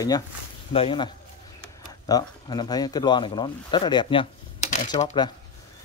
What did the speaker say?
Nha. Đây này. Đó, anh em thấy cái loa này của nó rất là đẹp nha. Em sẽ bóc ra.